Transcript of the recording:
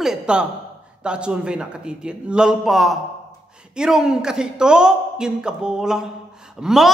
Le ta ta chuan ve na ka ti tian Lalpa irong ka thei to kin ka bola. Ma.